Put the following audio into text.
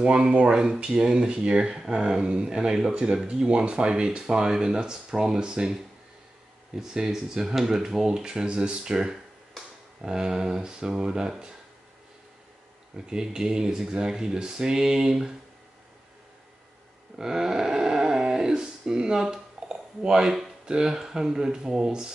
One more NPN here, and I looked it up, D1585, and that's promising. It says it's a 100 volt transistor, so that, okay, gain is exactly the same. It's not quite 100 volts.